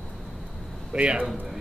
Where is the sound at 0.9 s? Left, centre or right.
Right.